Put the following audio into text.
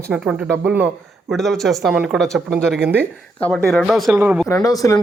డబ్బులను విడుదల చేస్తామని కూడా చెప్పడం జరిగింది. కాబట్టి రెండవ సిలిండర్.